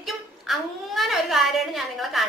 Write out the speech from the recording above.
അങ്ങനെ ഒരു കാര്യമാണ് ഞാൻ നിങ്ങളെ.